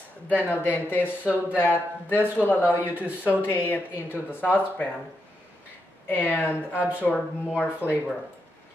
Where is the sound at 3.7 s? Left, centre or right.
Left.